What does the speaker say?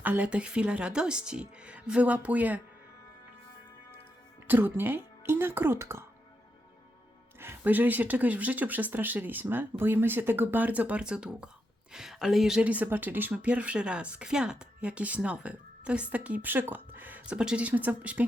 Ale te chwile radości wyłapuje trudniej i na krótko. Bo jeżeli się czegoś w życiu przestraszyliśmy, boimy się tego bardzo, bardzo długo. Ale jeżeli zobaczyliśmy pierwszy raz kwiat jakiś nowy, to jest taki przykład. Zobaczyliśmy coś